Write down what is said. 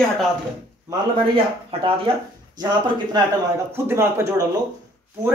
हटा दिया, मान लो मैंने ये हटा दिया, यहां पर कितना एटम आएगा, खुद दिमाग पर जोड़ लो। पूरे।